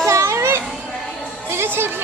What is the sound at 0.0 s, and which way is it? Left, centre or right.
Children playing, right.